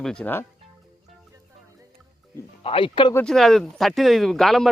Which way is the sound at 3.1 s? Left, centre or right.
Centre.